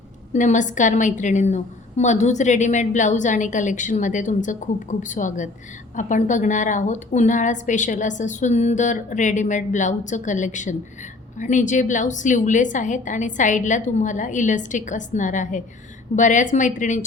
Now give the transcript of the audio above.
नमस्कार मैत्रिणींनो, Madhu's readymade blouse आणि कलेक्शनमध्ये तुमचं खूप खूप स्वागत. आपण बघणार आहोत उन्हाळा स्पेशल असं सुंदर रेडीमेड ब्लाऊजचं कलेक्शन आणि जे ब्लाऊज स्लीवलेस आहेत आणि साईडला तुम्हाला इलस्टिक असणार आहे. बऱ्याच मैत्रिणींचे.